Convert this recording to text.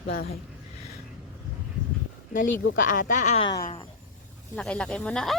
Bahay. Naligo ka ata ah. Laki-laki mo na.